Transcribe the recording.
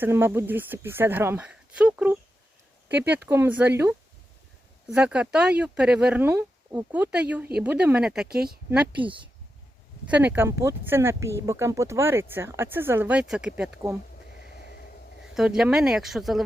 Це, мабуть, 250 грам цукру. Кип'ятком залю, закатаю, переверну, укутаю, і буде в мене такий напій. Це не компот, це напій, бо компот вариться, а це заливається кип'ятком. То для мене, якщо заливається